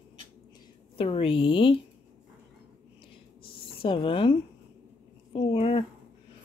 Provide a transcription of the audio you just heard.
3, 7, 4.